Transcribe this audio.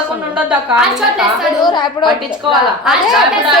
ఉండొద్దు అక్క. ఆరు చోట్ల వేస్తాడు. ర్యాపిడో పట్టించుకోవాలా? ఆరు చోట్ల. ర్యాపిడో.